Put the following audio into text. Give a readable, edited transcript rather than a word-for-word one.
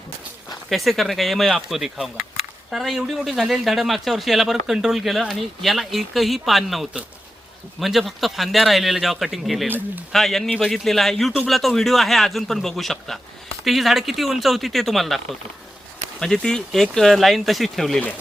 कैसे करने का ये मैं आपको दिखाऊंगा. तर एवढी मोठी झालेली झाडं मागच्या वर्षी याला परत कंट्रोल केलं आणि याला एकही पान नव्हतं, म्हणजे फक्त फांद्या राहिलेल्या जेव्हा कटिंग केलेलं. हा, यांनी बघितलेलं आहे, यूट्यूबला तो व्हिडिओ आहे, अजून पण बघू शकता. ते ही झाडं किती उंच होती ते तुम्हाला दाखवतो. म्हणजे ती एक लाईन तशीच ठेवलेली आहे.